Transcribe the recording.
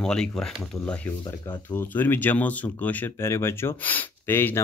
علیکم ورحمۃ اللہ وبرکاتہ۔ ژوٗرمہِ جمٲژ ہُنٛد کٲشُر، پیارے بچو، پیج۔